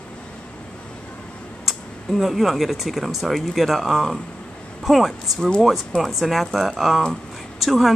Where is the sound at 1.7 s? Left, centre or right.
Centre.